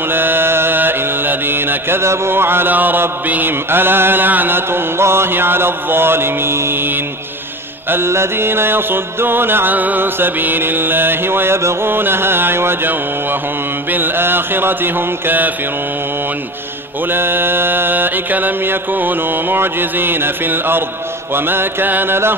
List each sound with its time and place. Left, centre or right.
0.1 s mantra: right
2.7 s music: right
7.9 s music: right
17.1 s music: right